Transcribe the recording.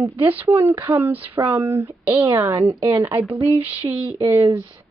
This one comes from Anne, and I believe she is